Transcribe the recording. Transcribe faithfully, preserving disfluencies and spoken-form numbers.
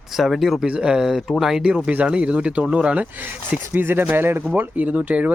seventy rupees two ninety റുപ്പീസാണ് ഇരുന്നൂറ്റി തൊണ്ണൂറാണ് six പീസിന്റെ മേലെ എടുക്കുമ്പോൾ ഇരുന്നൂറ്റി എഴുപത്.